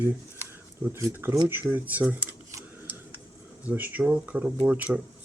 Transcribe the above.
Тут відкручується защолка робоча.